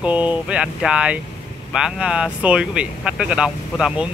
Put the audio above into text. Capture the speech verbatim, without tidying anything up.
Cô với anh trai bán uh, xôi quý vị, khách rất là đông. Cô ta muốn.